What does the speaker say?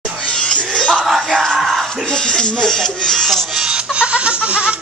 Oh my God! Look up some milk.